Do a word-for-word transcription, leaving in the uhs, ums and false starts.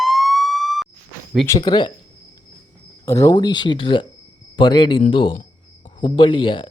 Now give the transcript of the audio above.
ವೀಕ್ಷಕರೇ, rowdy sheeter parade ಇಂದು ಹುಬ್ಬಳ್ಳಿಯ.